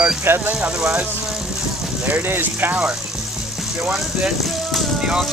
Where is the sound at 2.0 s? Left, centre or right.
Right.